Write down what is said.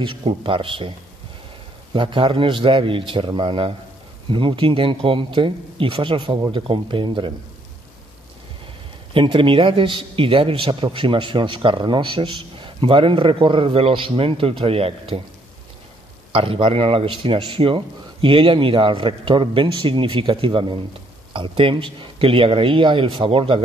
Disculpar-se. La carn és dèbil, germana. No m'ho tinga en compte i fas el favor de comprendre'm. Entre mirades i dèbils aproximacions carnoses, varen recórrer veloçment el trajecte. Arribaren a la destinació i ella mirà al rector ben significativament, al temps que li agraïa el favor d'haver.